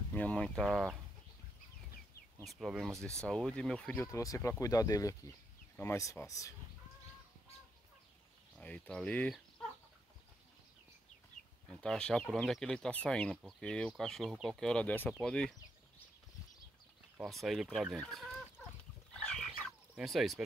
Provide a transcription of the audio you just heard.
Minha mãe tá com uns problemas de saúde e meu filho trouxe para cuidar dele aqui. Fica mais fácil. Aí tá ali. Tentar achar por onde é que ele tá saindo, porque o cachorro qualquer hora dessa pode passar ele pra dentro. Então é isso aí, espero.